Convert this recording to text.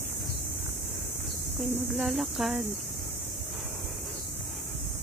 Ako'y maglalakad.